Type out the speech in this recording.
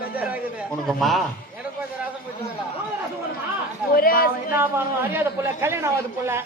உனக்குமா? ஒரே என்ன பண்ணுவோம்? அறியாத புள்ள, கல்யாணம் ஆகாத புள்ள.